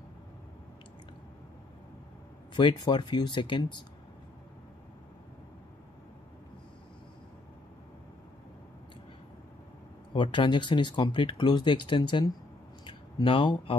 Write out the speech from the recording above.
Wait for few seconds. Our transaction is complete. Close the extension. Now